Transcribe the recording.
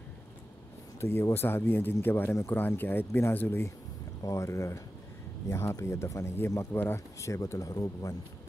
तो ये वो सहाबी हैं जिनके बारे में कुरान की आयत भी नाज़िल हुई और यहाँ पे ये दफन है। ये मकबरा शैबतुल हरूब 1।